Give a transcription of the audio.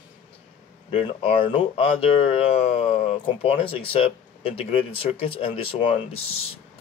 There are no other components except integrated circuits and this one, this